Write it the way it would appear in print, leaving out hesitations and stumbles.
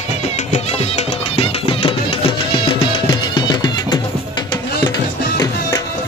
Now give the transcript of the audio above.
(no speech)